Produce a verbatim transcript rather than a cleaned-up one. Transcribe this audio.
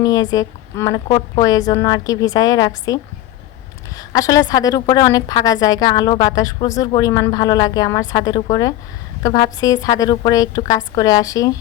নিয়ে যে মানে কোটবো এর জন্য আর কি ভিজাইয়ে রাখছি। আসলে ছাদের উপরে অনেক ফাঁকা জায়গা, আলো বাতাস প্রচুর পরিমাণ ভালো লাগে আমার ছাদের উপরে। তো ভাবছি ছাদের উপরে একটু কাজ করে আসি।